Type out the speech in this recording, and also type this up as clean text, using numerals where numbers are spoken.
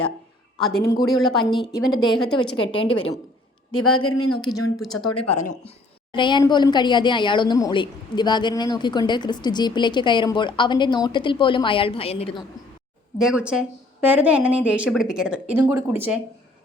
അതിനും കൂടിയുള്ള പഞ്ഞി ഇവന്റെ ദേഹത്ത് വെച്ച് കെട്ടേണ്ടി വരും. ദിവാകരനെ നോക്കി ജോൺ പുച്ഛത്തോടെ പറഞ്ഞു. കരയാൻ പോലും കഴിയാതെ അയാളൊന്ന് മൂളി. ദിവാകരനെ നോക്കിക്കൊണ്ട് ക്രിസ്റ്റു ജീപ്പിലേക്ക് കയറുമ്പോൾ അവന്റെ നോട്ടത്തിൽ പോലും അയാൾ ഭയന്നിരുന്നു. ദേ കൊച്ചേ, വെറുതെ എന്നെ നീ ദേഷ്യം പിടിപ്പിക്കരുത്. ഇതും കൂടി കുടിച്ചേ.